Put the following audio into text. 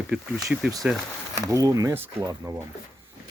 Підключити все було не складно вам.